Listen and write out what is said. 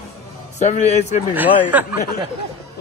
78's gonna be light.